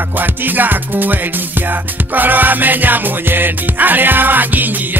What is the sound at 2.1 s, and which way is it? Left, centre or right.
Music, right.